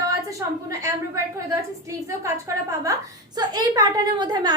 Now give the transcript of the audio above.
দেওয়া আছে, সম্পূর্ণ এমব্রয়ডারি করে দেওয়া আছে, স্লিভসেও কাজ করা পাবা। সো এই প্যাটার্নের মধ্যে আমি।